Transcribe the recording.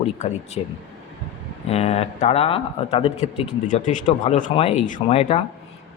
পরীক্ষা দিচ্ছেন, তাদের ক্ষেত্রে কিন্তু যথেষ্ট ভালো সময় এই সময়টা।